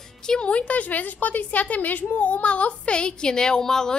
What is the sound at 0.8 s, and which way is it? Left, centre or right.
Speech, left.